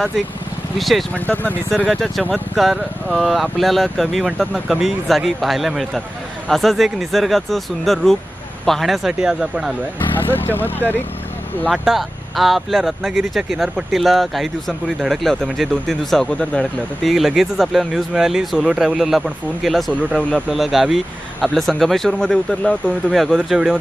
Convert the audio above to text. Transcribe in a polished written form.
आज एक विशेष म्हणतात ना, निसर्गाचा चमत्कार आपल्याला कमी म्हणतात ना, कमी जागी पाहायला मिळतात. असंच एक निसर्गाचं सुंदर रूप पाहण्यासाठी आज आपण आलो आहे. असंच चमत्कारिक लाटा आपल्या रत्नागिरीच्या किनारपट्टीला काही दिवसांपूर्वी धडकल्या होत्या, म्हणजे 2-3 दिवसा अगोदर धडकल्या होत्या. ती लगेचच आपल्याला न्यूज मिळाली. सोलो ट्रॅव्हलरला आपण फोन केला. सोलो ट्रॅव्हलर आपल्याला गावी आपल्या संगमेश्वरमध्ये उतरला. तुम्ही अगोदरच्या व्हिडिओमध्ये.